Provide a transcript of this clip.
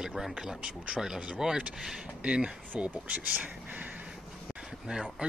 Kilogram collapsible trailer has arrived in 4 boxes. Now.